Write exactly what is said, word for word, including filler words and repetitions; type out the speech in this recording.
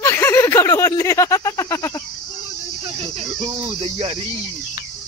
खड़ो लिया। ओ दैया री।